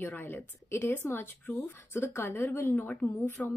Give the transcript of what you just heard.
Your eyelids. It is smudge proof, so the color will not move from